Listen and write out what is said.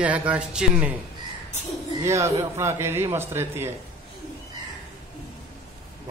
ये है गाइस चिन्नी, ये अपना अकेली मस्त रहती है।